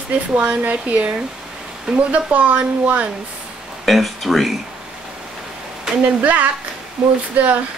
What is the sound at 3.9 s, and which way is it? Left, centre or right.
Speech, centre.